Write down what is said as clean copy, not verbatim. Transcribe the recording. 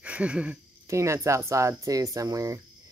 Peanut's outside too somewhere.